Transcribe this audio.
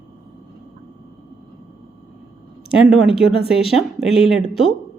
2 മണിക്കൂറിന് ശേഷം വെളിയിലെടുത്തു.